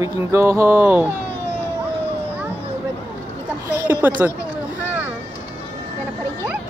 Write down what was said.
We can go home. Yay. You can play it in the living room, huh? You going to put it here?